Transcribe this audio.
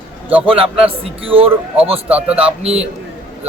যখন আপনার সিকিওর অবস্থা, অর্থাৎ আপনি